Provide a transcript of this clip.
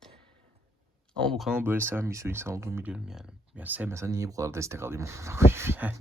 Ama bu kanalı böyle seven bir sürü insan olduğunu biliyorum yani. Ya sevmesen niye bu kadar destek alayım yani.